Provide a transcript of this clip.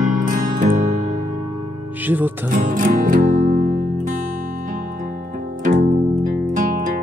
Života.